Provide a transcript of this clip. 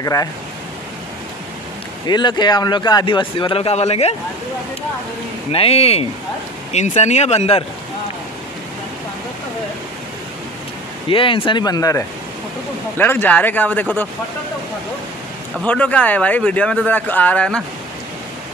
रहा है। ये लोग है हम लोग का आदिवासी, मतलब क्या बोलेंगे, नहीं इंसानिया बंदर, ये इंसानी बंदर है। लड़क जा रहे कहाँ देखो तो, अब फोटो क्या है भाई, वीडियो में तो थोड़ा आ रहा है ना।